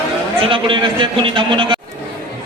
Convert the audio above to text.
चला पुढे, रस्त्यात कोणी थांबू नका.